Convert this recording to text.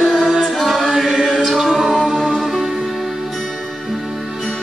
That I adore.